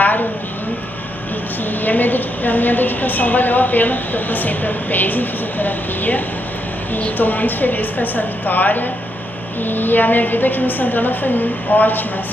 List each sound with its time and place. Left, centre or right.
1.7 s a woman's voice: left